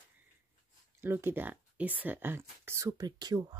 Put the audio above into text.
Look at that. It's a super cute.